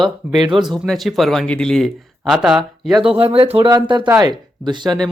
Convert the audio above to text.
बेडवर झोपण्याची परवानगी दिली. आता या दोघांमध्ये थोडं अंतर तर आहे. दुष्यंतने.